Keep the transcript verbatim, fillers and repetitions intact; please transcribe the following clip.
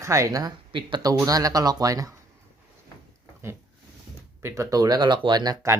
ไข่นะ ปิดประตูนะ แล้วก็ล็อกไว้นะ นี่ ปิดประตูแล้วก็ล็อกไว้นะกัน